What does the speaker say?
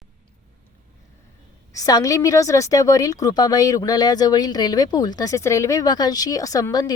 सांगली मिरज रस्त्यावरील कृपामाई रुग्णालयाजवळील रेल्वे पूल तसेच रेल्वे विभागाशी संबंधित.